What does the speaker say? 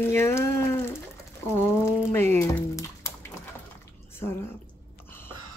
Niya. Oh, man. Sarap.